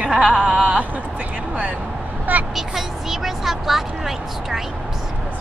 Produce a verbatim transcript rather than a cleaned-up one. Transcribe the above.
Yeah, that's a good one. But because zebras have black and white stripes.